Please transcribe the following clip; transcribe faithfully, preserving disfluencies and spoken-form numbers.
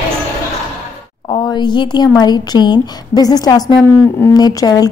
और ये थी हमारी train. Business class में हमने ट्रैवल।